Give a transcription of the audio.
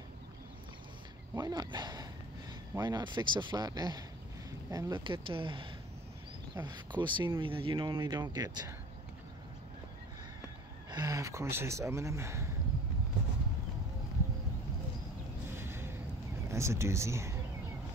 Why not? Why not fix a flat and look at cool scenery that you normally don't get? Of course, there's Umunhum. That's a doozy.